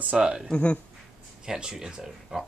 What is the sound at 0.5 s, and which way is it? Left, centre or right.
Speech, left.